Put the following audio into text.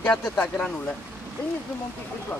De atâta granulă. Veniți numai un pic în.